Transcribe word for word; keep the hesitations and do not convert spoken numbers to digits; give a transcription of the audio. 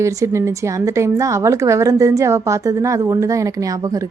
விரிச்சிட்டு நின்றுச்சு. அந்த டைம் தான் அவளுக்கு விவரம் தெரிஞ்சு அவள் பார்த்ததுன்னா அது ஒன்று தான் எனக்கு ஞாபகம் இருக்குது.